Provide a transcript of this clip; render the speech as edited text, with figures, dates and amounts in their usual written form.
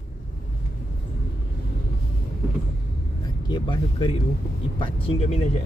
Aqui é bairro Cariru, Ipatinga, Minas Gerais.